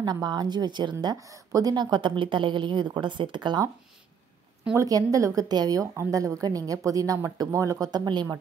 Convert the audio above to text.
நம்ம ஆஞ்சி வச்சுருந்த புதினா கொத்தமல்லி தலைகளையும் இது கூட சேர்த்துக்கலாம். உங்களுக்கு எந்த அளவுக்கு தேவையோ அந்த அளவுக்கு நீங்கள் புதினா மட்டுமோ இல்லை கொத்தமல்லி மட்டுமோ.